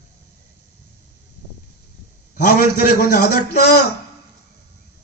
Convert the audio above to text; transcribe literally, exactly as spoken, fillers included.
காவல்துறை கொஞ்சம் அதட்டினா.